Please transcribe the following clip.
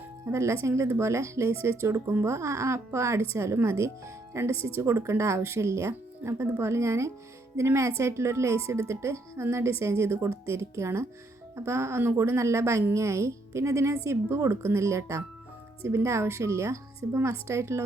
അതല്ല വെച്ചെങ്കിൽ ഇതുപോലെ ലേസ് വെച്ച് കൊടുക്കുമ്പോൾ അപ്പോൾ അടിച്ചാലും മതി, 2 സ്റ്റിച്ച് കൊടുക്കേണ്ട ആവശ്യമില്ല. അപ്പോൾ ഇതുപോലെ ഞാൻ ഇതിന് മാച്ചായിട്ടുള്ളൊരു ലേസ് എടുത്തിട്ട് ഒന്ന് ഡിസൈൻ ചെയ്ത് കൊടുത്തിരിക്കുകയാണ്. അപ്പോൾ ഒന്നും കൂടി നല്ല ഭംഗിയായി. പിന്നെ ഇതിന് സിബ് കൊടുക്കുന്നില്ല കേട്ടോ, സിബിന്റെ ആവശ്യമില്ല. സിബ് മസ്റ്റായിട്ടുള്ള.